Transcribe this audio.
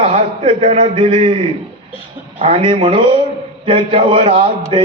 हस्ते त्यांना दिली आणि म्हणून त्याच्यावर आज.